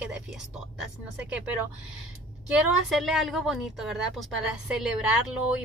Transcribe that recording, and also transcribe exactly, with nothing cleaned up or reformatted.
Que de fiestotas, no sé qué, pero quiero hacerle algo bonito, ¿verdad? Pues para celebrarlo y